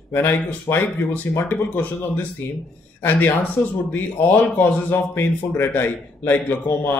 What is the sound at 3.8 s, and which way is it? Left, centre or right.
Speech, left.